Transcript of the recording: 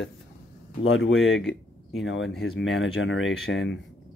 Ludwig, you know, and his mana generation.